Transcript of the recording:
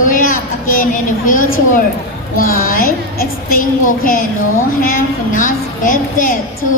Up again in the future. Why extinct volcano have not spread to